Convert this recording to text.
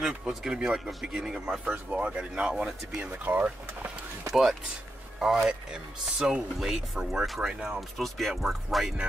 It was gonna be like the beginning of my first vlog. I did not want it to be in the car, but I am so late for work right now. I'm supposed to be at work right now.